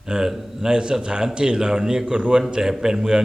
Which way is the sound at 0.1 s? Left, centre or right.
Centre.